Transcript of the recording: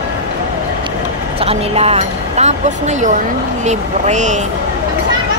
Sa kanila. Tapos ngayon, libre.